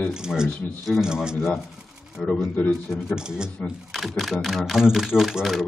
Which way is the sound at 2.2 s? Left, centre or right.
Centre.